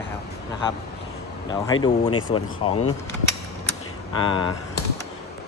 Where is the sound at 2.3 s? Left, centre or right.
Left.